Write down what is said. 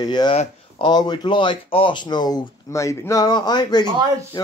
Yeah, I would like Arsenal maybe. No, I ain't really.